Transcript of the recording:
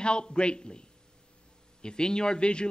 Help greatly if in your visual.